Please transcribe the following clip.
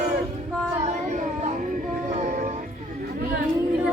মঙ্গল।